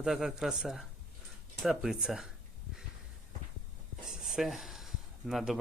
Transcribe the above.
Така краса. Та пица. Все на добро.